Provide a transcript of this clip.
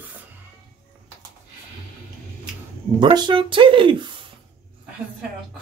Brush your teeth.